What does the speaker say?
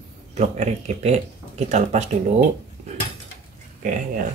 Blok RGB kita lepas dulu. Oke ya.